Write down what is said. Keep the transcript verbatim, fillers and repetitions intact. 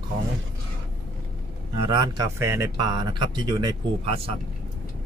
ของ ร้านกาแฟในป่านะครับ ที่อยู่ในภูผาสัตว์